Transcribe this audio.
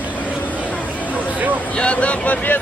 Я дам победу.